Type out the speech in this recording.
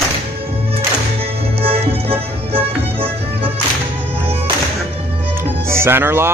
Center lock.